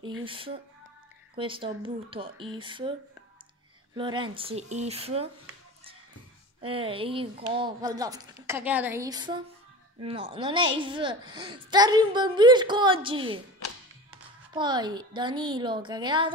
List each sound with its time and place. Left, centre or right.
0.2 s speech: centre
3.9 s speech: centre
6.6 s speech: centre
14.5 s speech: centre